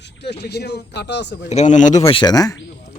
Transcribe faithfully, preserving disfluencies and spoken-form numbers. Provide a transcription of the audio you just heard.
Tasty, কিন্তু কাটা আছে ভাই। এটা মানে মধু পয়সা না?